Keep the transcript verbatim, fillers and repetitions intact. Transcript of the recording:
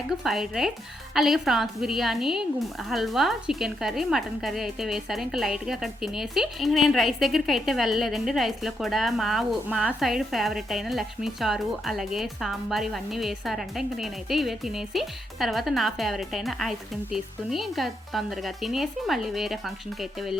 Fried rice, అలాగే prawns biryani, halwa, chicken curry, mutton curry అయితే వేశారు. ఇంకా లైట్గా అక్కడ తినేసి ఇంక నేను రైస్ దగ్గరికి అయితే వెళ్ళలేదండి. రైస్లో కూడా మా మా సైడ్ ఫేవరెట్ అయిన లక్ష్మీ చారు, అలాగే సాంబార్ ఇవన్నీ వేశారంటే ఇంక నేనైతే ఇవే తినేసి తర్వాత నా ఫేవరెట్ అయిన ఐస్ క్రీమ్ తీసుకుని ఇంకా తొందరగా తినేసి మళ్ళీ వేరే ఫంక్షన్కి అయితే వెళ్ళి.